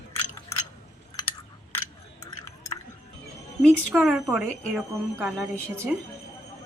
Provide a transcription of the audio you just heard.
Mixed করার পরে এরকম কালার এসেছে।